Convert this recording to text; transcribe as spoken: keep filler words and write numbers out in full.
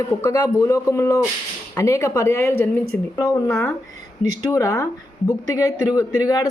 కుక్కగా భూలోకంలో అనేక పర్యాయాలు జన్మించింది. లో ఉన్న నిష్ఠూర భుక్తికై తిరుగు తిరుగాడ.